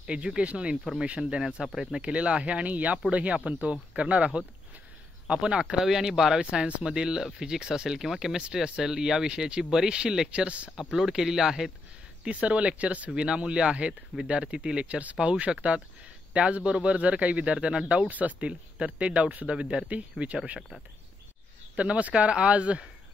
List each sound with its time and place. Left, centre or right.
0.0 s speech: centre
1.8 s speech: centre
10.3 s speech: right
10.8 s speech: centre
12.3 s speech: right
21.7 s speech: right